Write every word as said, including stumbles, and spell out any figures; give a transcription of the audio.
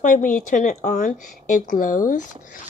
Why when you turn it on, it glows.